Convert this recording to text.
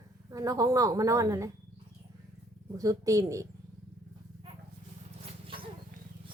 เอาน้องของน้องมานอนนั่นแหละ บ่สุดตีนอีก